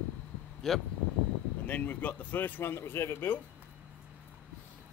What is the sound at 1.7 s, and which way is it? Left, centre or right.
Speech, left.